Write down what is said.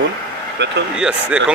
Beton? Yes, yeah.